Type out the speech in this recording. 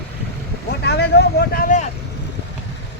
Boat આવે જો, boat આવે.